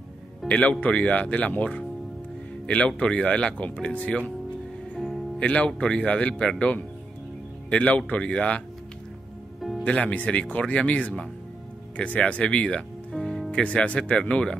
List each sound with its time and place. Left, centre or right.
0.5 s speech: left
3.0 s speech: centre
4.9 s music: centre
5.4 s speech: left
7.7 s speech: left
9.8 s speech: left
13.1 s music: centre
13.5 s speech: left